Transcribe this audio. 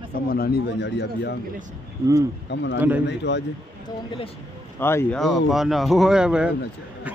Kama nani venye aliambiangu. Kama nani Twende hivi. anaitwa aje? Ai, hapana wewe. Unacheka.